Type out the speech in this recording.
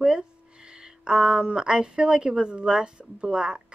with. I feel like it was less black.